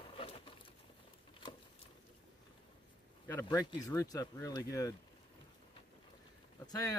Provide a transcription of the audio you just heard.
Got to break these roots up really good. I'll tell you,